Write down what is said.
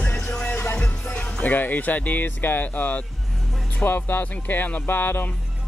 They got HIDs, got 12,000 K on the bottom.